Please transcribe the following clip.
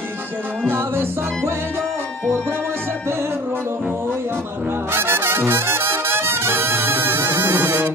Dije de una vez a cuello, por bravo ese perro lo voy a amarrar.